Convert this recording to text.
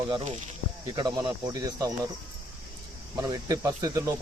గారు ఇక్కడ మన పోటీ చేస్తూ ఉన్నారు. మనం ఎట్టి పరిస్థితుల్లో.